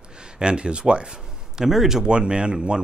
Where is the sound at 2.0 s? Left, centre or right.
Right.